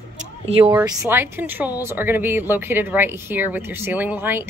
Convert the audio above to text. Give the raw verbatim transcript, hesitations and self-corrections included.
Your slide controls are gonna be located right here with your ceiling light.